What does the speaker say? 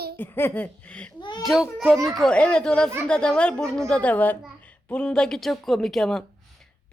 Çok komik o. Evet, orasında da var, burnunda da var. Burnundaki çok komik ama.